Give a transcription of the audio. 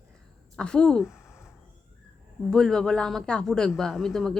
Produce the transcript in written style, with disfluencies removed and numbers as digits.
আফু বলবা, বলে আমাকে আপু ডাকবা, আমি তোমাকে।